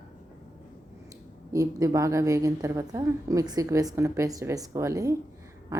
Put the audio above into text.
ఇది బాగా వేగిన తర్వాత మిక్సీకి వేసుకున్న పేస్ట్ వేసుకోవాలి.